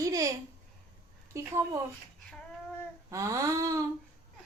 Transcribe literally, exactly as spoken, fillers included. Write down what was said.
কি রে, কি খবর? হ্যাঁ।